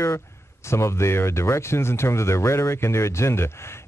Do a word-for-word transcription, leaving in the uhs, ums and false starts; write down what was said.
Some of their directions in terms of their rhetoric and their agenda.